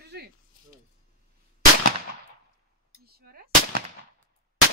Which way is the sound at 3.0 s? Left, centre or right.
Right.